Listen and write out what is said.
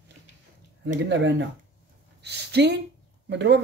حنا قلنا بأن 60 مضروبة.